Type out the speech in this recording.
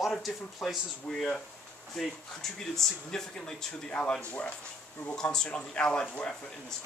Lot of different places where they contributed significantly to the Allied war effort. We will concentrate on the Allied war effort in this.